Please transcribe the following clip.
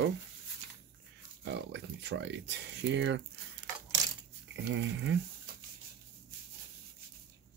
Let me try it here. And